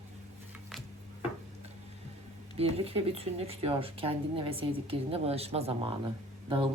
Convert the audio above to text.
Birlik ve bütünlük diyor. Kendinle ve sevdiklerinle barışma zamanı. Dağılma.